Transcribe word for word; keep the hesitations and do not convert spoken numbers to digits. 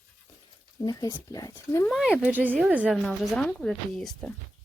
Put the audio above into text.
Нехай сплять. Немає, ви вже з'їли зерна, вже зранку будете їсти.